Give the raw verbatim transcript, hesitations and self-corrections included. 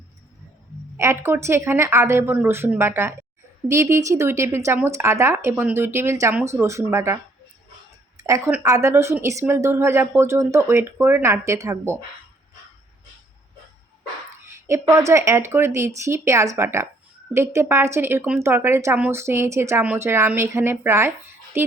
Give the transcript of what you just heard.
Add করছি এখানে আদা এবং রসুন বাটা। দিয়ে দিয়েছি দুই টেবিল চামচ আদা এবং দুই টেবিল চামচ রসুন বাটা। এখন আদা রসুন স্মেল দূর হয়ে যাওয়া পর্যন্ত ওয়েট করে নাড়তে থাকবো। এ পর্যায়ে অ্যাড করে দিচ্ছি পেঁয়াজ বাটা। দেখতে পাচ্ছেন এরকম তরকারির চামচ নিয়েছি, চামচের আমি এখানে প্রায় তিন।